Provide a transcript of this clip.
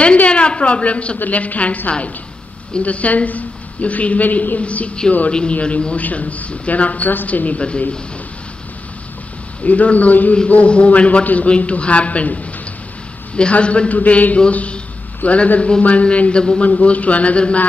Then there are problems of the left hand side, in the sense you feel very insecure in your emotions, you cannot trust anybody. You don't know you will go home and what is going to happen. The husband today goes to another woman and the woman goes to another man.